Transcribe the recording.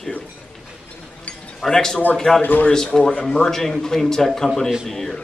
You. Our next award category is for Emerging Cleantech Company of the Year.